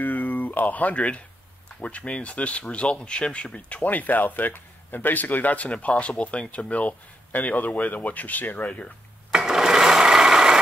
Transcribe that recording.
100, which means this resultant shim should be 20 thou thick, and basically that's an impossible thing to mill any other way than what you're seeing right here.